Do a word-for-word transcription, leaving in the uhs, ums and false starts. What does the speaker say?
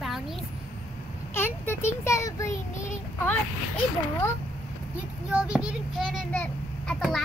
Brownies. And the things that you'll be needing are a bowl. You, you'll be needing pan in the, at the last.